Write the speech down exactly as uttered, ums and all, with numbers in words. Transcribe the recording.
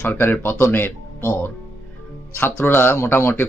সরকারের পতনের পর ছাত্ররা মোটামুটি।